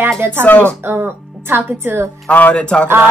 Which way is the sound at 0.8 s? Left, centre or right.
Right.